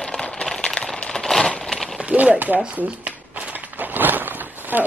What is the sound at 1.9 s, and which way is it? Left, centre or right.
Speech, right.